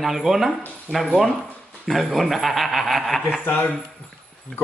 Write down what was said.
Nalgona, nalgón, nalgona. Aquí está.